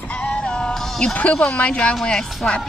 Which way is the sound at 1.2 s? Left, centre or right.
Left.